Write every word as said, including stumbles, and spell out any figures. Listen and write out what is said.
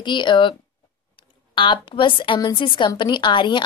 कि आपके पास MNC company आ रही है।